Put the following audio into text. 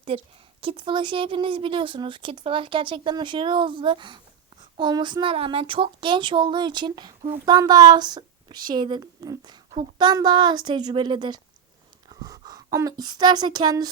Kid Flash'ı hepiniz biliyorsunuz. Kid Flash gerçekten aşırı hızlı olmasına rağmen çok genç olduğu için Hulk'tan daha az şeydir. Hulk'tan daha az tecrübelidir. Ama isterse kendi